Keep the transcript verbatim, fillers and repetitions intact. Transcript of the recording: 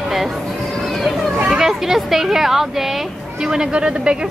This. You guys gonna stay here all day? Do you wanna go to the bigger